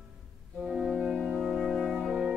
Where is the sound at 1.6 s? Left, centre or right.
Centre.